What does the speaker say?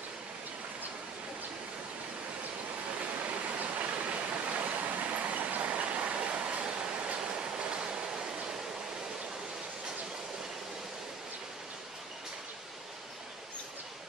(no speech)